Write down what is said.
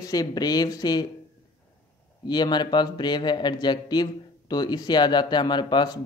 से ब्रेव से, ये हमारे पास ब्रेव है एडजेक्टिव, तो इससे आ जाता है हमारे पास।